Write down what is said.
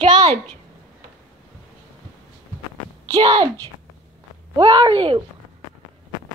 Judge! Judge! Where are you?